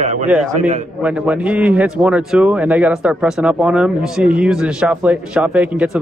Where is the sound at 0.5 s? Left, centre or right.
Right.